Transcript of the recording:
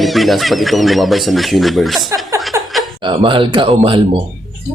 Pilipinas pag itong lumaban sa Miss Universe. Mahal ka o mahal mo?